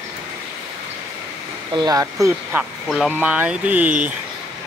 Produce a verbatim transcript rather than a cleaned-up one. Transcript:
ตลาดพืชผักผลไม้ที่